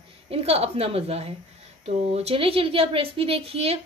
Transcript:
इनका अपना मज़ा है। तो चलिए चल के आप रेसिपी देखिए।